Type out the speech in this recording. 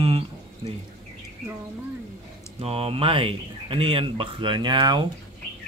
นี่ หน่อไม้ หน่อไม้ อันนี้อันบะเขือยาว